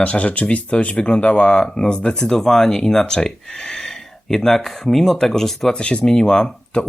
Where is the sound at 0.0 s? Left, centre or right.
Left; by 5.7 s centre.